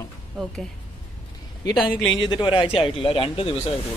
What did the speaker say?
Okay. ഈ tank clean ചെയ്തിട്ട് ഒരാഴ്ച ആയിട്ടില്ല, 2 ദിവസമായിട്ടുള്ളൂ.